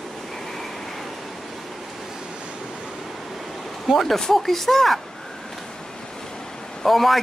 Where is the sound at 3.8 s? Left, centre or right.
Centre.